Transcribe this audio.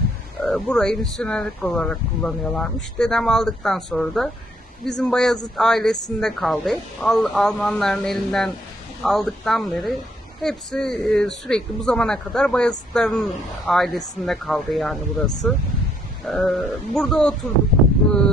Burayı misyonerlik olarak kullanıyorlarmış. Dedem aldıktan sonra da bizim Bayazıt ailesinde kaldı. Almanların elinden aldıktan beri hepsi sürekli bu zamana kadar Bayazıtların ailesinde kaldı yani burası. Burada oturduk.